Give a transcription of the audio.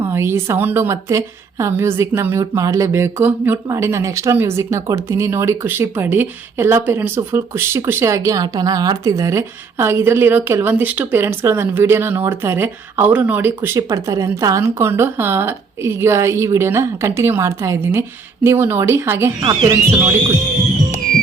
ಈ ಸೌಂಡು ಮತ್ತು ಮ್ಯೂಸಿಕ್ನ ಮ್ಯೂಟ್ ಮಾಡಲೇಬೇಕು. ಮ್ಯೂಟ್ ಮಾಡಿ ನಾನು ಎಕ್ಸ್ಟ್ರಾ ಮ್ಯೂಸಿಕ್ನ ಕೊಡ್ತೀನಿ, ನೋಡಿ ಖುಷಿ ಪಡಿ. ಎಲ್ಲ ಪೇರೆಂಟ್ಸು ಫುಲ್ ಖುಷಿ ಖುಷಿಯಾಗಿ ಆಟನ ಆಡ್ತಿದ್ದಾರೆ. ಇದರಲ್ಲಿರೋ ಕೆಲವೊಂದಿಷ್ಟು ಪೇರೆಂಟ್ಸ್ಗಳು ನನ್ನ ವೀಡಿಯೋನ ನೋಡ್ತಾರೆ, ಅವರು ನೋಡಿ ಖುಷಿ ಪಡ್ತಾರೆ ಅಂತ ಅಂದ್ಕೊಂಡು ಈಗ ಈ ವಿಡಿಯೋನ ಕಂಟಿನ್ಯೂ ಮಾಡ್ತಾ ಇದ್ದೀನಿ. ನೀವು ನೋಡಿ, ಹಾಗೆ ಆ ಪೇರೆಂಟ್ಸು ನೋಡಿ ಖುಷಿ.